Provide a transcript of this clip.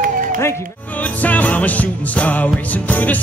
Thank you. Good time, I'm a shooting star racing through the